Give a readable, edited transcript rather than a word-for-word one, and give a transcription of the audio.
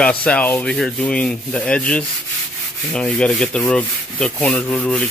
Got Sal over here doing the edges. You know, you got to get the corners really, really